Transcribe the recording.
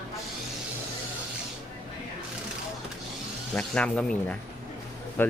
แมกนัมก็มีนะ